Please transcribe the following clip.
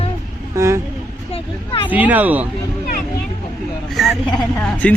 സീനാവോ?